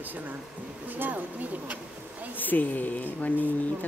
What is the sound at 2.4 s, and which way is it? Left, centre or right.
Speech, left.